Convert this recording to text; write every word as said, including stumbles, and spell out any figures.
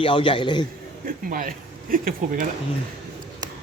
เอาใหญ่เลย ไม่แค่พูดไปกันละ